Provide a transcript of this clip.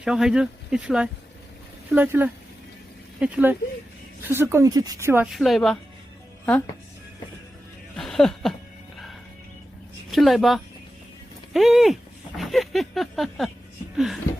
小孩子，你出来，出来，出来，你出来，叔叔跟你一起出去吧，出来吧，啊，出来吧，哎。